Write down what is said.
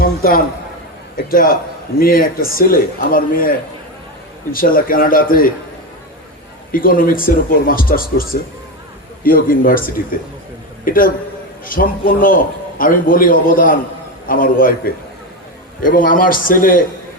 সন্তান, একটা মেয়ে একটা ছেলে। আমার মেয়ে ইনশাল্লাহ কানাডাতে ইকোনমিক্সের উপর মাস্টার্স করছে ইয়র্ক ইউনিভার্সিটিতে। এটা সম্পূর্ণ আমি বলি অবদান আমার ওয়াইফের। এবং আমার ছেলে।